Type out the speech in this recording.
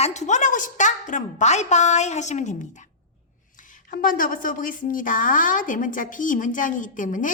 난 두 번 하고 싶다. 그럼 bye bye 하시면 됩니다. 한 번 더 써보겠습니다. 대문자 B 문장이기 때문에.